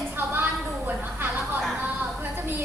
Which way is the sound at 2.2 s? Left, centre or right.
Right.